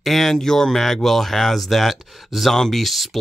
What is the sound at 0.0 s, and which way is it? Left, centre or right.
Speech, centre.